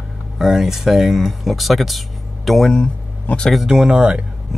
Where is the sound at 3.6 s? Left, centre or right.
Centre.